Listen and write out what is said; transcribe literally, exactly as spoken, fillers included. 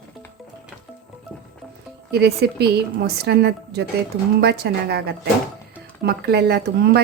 ಈ ರೆಸಿಪಿ ಮೊಸರನ್ನದ ಜೊತೆ ತುಂಬ ಚೆನ್ನಾಗಾಗತ್ತೆ. ಮಕ್ಕಳೆಲ್ಲ ತುಂಬ.